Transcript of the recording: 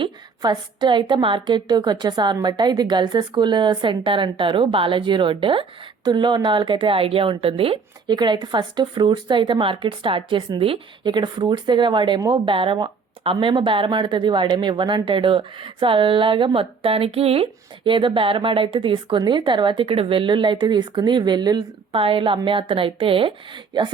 First అయితే మార్కెట్కి వచ్చేసా అనమాట. ఇది girls school centre అంటారు, బాలాజీ రోడ్. తునిలో ఉన్న వాళ్ళకైతే ఐడియా ఉంటుంది. ఇక్కడైతే ఫస్ట్ ఫ్రూట్స్తో అయితే మార్కెట్ స్టార్ట్ చేసింది. ఇక్కడ ఫ్రూట్స్ దగ్గర వాడేమో బేరం, అమ్మేమో బేరం ఆడుతుంది, వాడేమో ఇవ్వనంటాడు. సో అలాగా మొత్తానికి ఏదో బేరమాడైతే తీసుకుంది. తర్వాత ఇక్కడ వెల్లుల్లి అయితే తీసుకుంది. ఈ వెల్లుల్లిపాయలు అమ్మే అతనైతే అసలు.